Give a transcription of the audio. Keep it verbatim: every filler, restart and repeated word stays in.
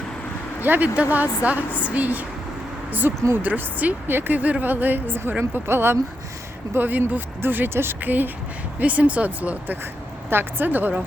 Я віддала за свій зуб мудрості, який вирвали з горем пополам, бо він був дуже тяжкий, вісімсот злотих. Так, це дорого.